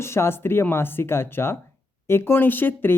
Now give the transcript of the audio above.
शास्त्रीय मासिकाच्या 1943.